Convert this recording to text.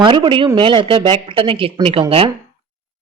மறுபடியும் மேலே இருக்க பேக் பட்டனை கிளிக் பண்ணிக்கோங்க.